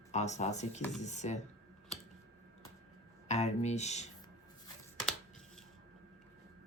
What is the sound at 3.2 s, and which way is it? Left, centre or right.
Speech, left.